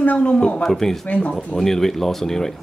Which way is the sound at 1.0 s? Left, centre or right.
Left.